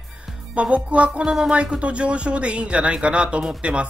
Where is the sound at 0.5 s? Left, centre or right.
Right.